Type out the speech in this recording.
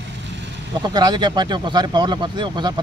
ఒక్కొక్క రాజకీయ పార్టీ ఒక్కోసారి పవర్లోకి వస్తుంది, ఒక్కోసారి.